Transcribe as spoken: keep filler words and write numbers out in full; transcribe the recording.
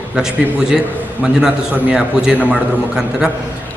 ಲಕ್ಷ್ಮೀ ಪೂಜೆ, ಮಂಜುನಾಥ ಸ್ವಾಮಿಯ ಪೂಜೆಯನ್ನು ಮಾಡೋದ್ರ ಮುಖಾಂತರ.